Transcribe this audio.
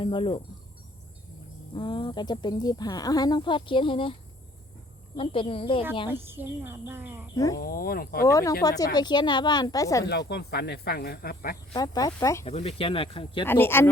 นบ่ลูก อ๋อ ก็จะเป็น25เอาให้น้องพอดเขียนให้เนี่ยมันเป็นเลขหยัง ไปเขียนหน้าบ้าน โอ้น้องพอ โอ้น้องพอดจะไปเขียนหน้าบ้านไปสัน เราความฝันให้ฟังนะอ่ะไป ไปไปไป ให้เพิ่นไปเขียนนะเขียน อันนี้อัน